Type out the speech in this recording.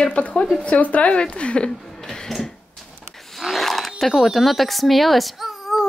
Подходит, все устраивает. Так вот, она так смеялась.